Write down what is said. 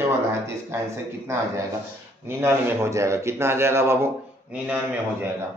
वाला है, तो इसका आंसर कितना आ जाएगा, 99 हो जाएगा। कितना आ जाएगा बाबू, 99 हो जाएगा।